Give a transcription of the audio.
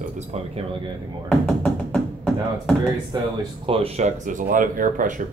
So at this point we can't really get anything more. Now it's very steadily closed shut because there's a lot of air pressure.